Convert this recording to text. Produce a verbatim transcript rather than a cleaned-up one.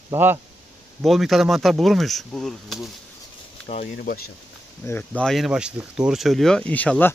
Daha bol miktarda mantar bulur muyuz? Buluruz buluruz. Daha yeni başladık. Evet, daha yeni başladık. Doğru söylüyor. İnşallah.